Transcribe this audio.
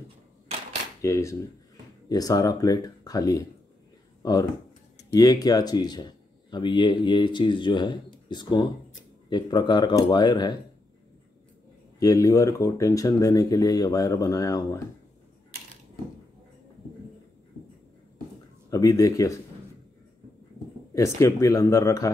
ये इसमें ये सारा प्लेट खाली है। और ये क्या चीज़ है, अभी ये चीज़ जो है इसको एक प्रकार का वायर है, ये लीवर को टेंशन देने के लिए ये वायर बनाया हुआ है। अभी देखिए एस्केप व्हील अंदर रखा।